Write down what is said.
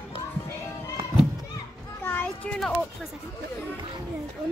Guys, do not walk for a second.